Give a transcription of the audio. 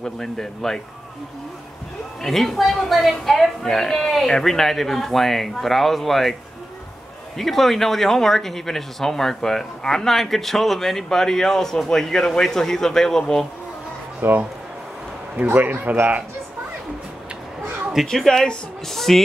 With Lyndon, like, and he playing with Lyndon every day. Every night they've been playing. But I was like, you can play when you're done with your homework, and he finishes homework, but I'm not in control of anybody else. So I was like, you gotta wait till he's available. So he's waiting for that. Did you guys see?